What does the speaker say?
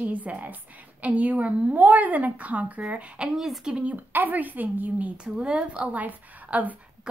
Jesus. And you are more than a conqueror, and He has given you everything you need to live a life of